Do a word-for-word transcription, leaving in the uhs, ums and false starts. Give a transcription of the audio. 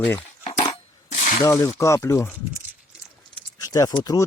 Дали в каплю штефотрут.